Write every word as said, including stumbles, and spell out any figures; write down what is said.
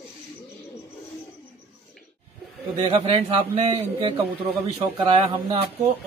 तो देखा फ्रेंड्स, आपने इनके कबूतरों का भी शौक कराया हमने आपको।